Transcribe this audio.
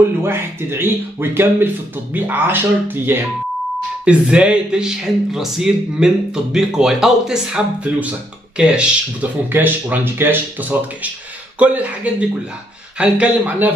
كل واحد تدعيه ويكمل في التطبيق 10 أيام. إزاي تشحن رصيد من تطبيق كواي أو تسحب فلوسك كاش، فودافون كاش، اورنج كاش، اتصالات كاش، كل الحاجات دي كلها هنتكلم عنها.